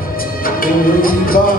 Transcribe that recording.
कोई।